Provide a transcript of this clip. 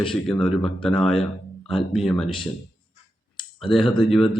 അന്വേഷിക്കുന്ന ഒരു ഭക്തനായ ആത്മീയ മനുഷ്യൻ. അദ്ദേഹത്തെ ജീവിതത്തിൽ.